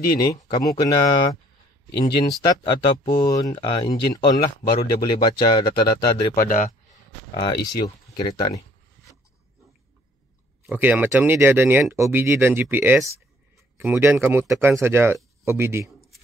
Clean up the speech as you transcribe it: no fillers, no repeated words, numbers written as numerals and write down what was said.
Ni kamu kena engine start ataupun engine on lah, baru dia boleh baca data-data daripada ECU kereta ni. Okey, yang macam ni dia ada ni kan, OBD dan GPS. Kemudian kamu tekan saja OBD.